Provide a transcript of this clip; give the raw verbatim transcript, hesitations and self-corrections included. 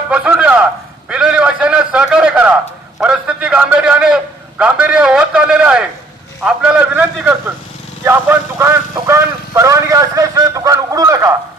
बसून राहा. बिलोली वासियांना सहकार्य करा. परिस्थिती गांभीर्याने गांभीर्य होत चाललेले आहे. आपल्याला विनंती करतो की आपण दुकान दुकान परवानगी असल्याशिवाय दुकान उघडू नका.